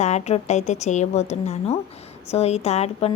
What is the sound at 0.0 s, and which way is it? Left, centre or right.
A woman's voice, left.